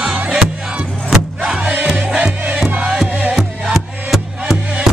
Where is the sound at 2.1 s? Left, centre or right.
Centre.